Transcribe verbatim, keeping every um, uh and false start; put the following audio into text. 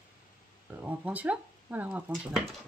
Euh, on va prendre celui-là. Voilà, on va prendre celui-là.